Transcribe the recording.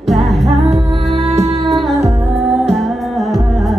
Lahat.